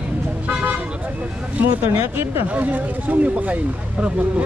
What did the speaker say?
Motor niya kita. Sung niyu pakain.